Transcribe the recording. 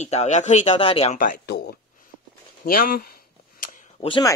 刀，亚克力刀大概200多。你要，我是买。